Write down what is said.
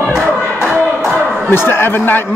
Mr. Evan Knight.